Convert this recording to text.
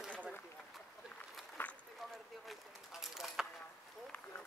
Tengo vértigo. Tengo vértigo y se me... A mí también me da. Yo no.